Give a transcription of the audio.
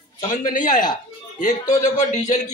समझ में नहीं आया। एक तो देखो डीजल की।